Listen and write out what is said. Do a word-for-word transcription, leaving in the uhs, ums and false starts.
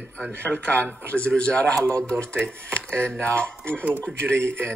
Xilkan ra-iisul wasaaraha loo doortay wuxuu ku jiray.